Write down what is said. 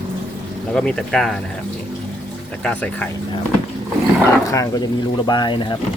แล้วก็มีตะกร้านะครับนี่ ตะกร้าใส่ไข่นะครับ ด้านข้างก็จะมีรูระบายนะครับ